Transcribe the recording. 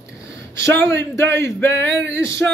Shalom Dov Ber איז.